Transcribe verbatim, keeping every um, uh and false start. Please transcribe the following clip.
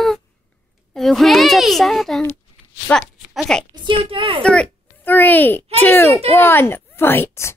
Everyone's Hey! upside down. But, okay. It's your turn. Three, three, two, Hey, it's your turn. one, fight.